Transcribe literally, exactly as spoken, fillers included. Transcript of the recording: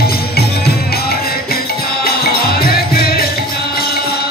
Hare Krishna, Hare Krishna.